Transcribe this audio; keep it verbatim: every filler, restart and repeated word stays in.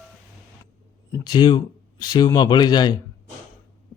જીવ શિવમાં ભળી જાય.